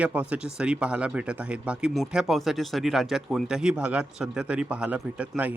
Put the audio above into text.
पावसाच्या सरी पाहायला भेटत आहेत. बाकी मोठ्या पावसाच्या सरी राज्यात कोणत्याही भागात सध्या तरी पाहायला भेटत नाही.